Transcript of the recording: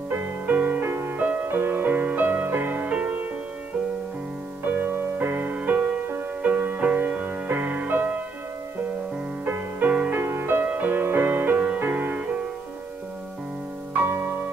(no speech)